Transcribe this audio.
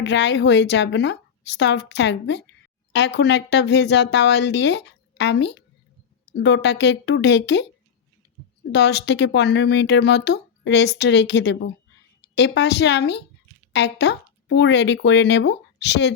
Dry হয়ে যাবে না, সফট থাকবে। এখন একটা ভেজা তাওয়াল দিয়ে আমি ডোটাকে একটু ঢেকে 10 থেকে 15 মিনিটের মতো রেস্টে রেখে দেব। এপাশে আমি একটা পুর রেডি করে নেব। সে।